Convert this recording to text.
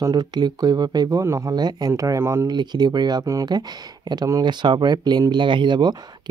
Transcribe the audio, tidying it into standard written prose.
অপশ্যনটোত ক্লিক কৰিব পাৰিব, নহ'লে এণ্টাৰ এমাউণ্ট লিখি দিব পাৰিব আপোনালোকে। ইয়াত আপোনালোকে চাব পাৰে, প্লেনবিলাক আহি যাব।